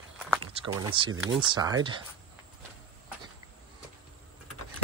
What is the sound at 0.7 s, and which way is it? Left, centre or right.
Speech, centre.